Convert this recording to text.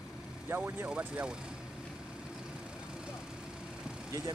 Yawonye oba teyawonye?